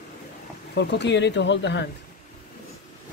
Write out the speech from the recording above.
For cooking, you need to hold the hand.